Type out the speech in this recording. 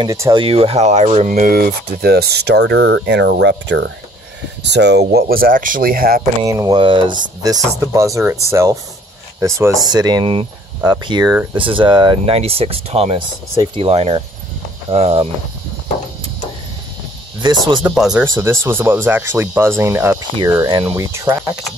To tell you how I removed the starter interrupter. So what was actually happening was, this is the buzzer itself. This was sitting up here. This is a 96 Thomas Saf-T-Liner. This was the buzzer, so this was what was actually buzzing up here, and we tracked